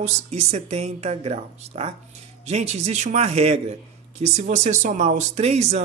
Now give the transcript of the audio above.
E 70 graus, tá? Gente, existe uma regra que se você somar os três